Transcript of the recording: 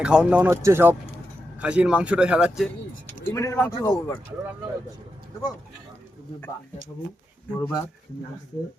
খাওয়ান দাওয়ান হচ্ছে, সব খাসির মাংসটা সারাচ্ছে। কুমিরের মাংস খাবো এবার। বাঘ দেখাবো, বড় বাঘ আসছে।